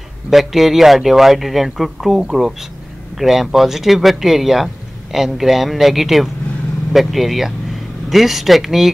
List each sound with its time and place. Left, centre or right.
0.3 s speech: centre